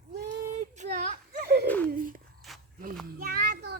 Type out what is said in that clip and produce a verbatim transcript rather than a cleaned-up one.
หนึ่งสอง ยาตัว